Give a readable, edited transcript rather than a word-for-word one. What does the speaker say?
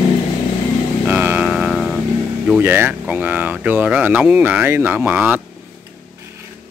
Vui vẻ. Còn trưa rất là nóng nảy nở mệt.